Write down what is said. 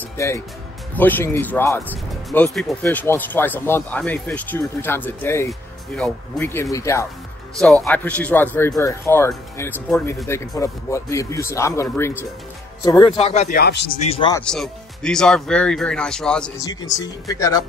A day pushing these rods. Most people fish once or twice a month. I may fish 2 or 3 times a day, you know, week in, week out. So I push these rods very, very hard, and it's important to me that they can put up with what the abuse that I'm going to bring to them. So we're going to talk about the options of these rods. So these are very, very nice rods. As you can see, you can pick that up.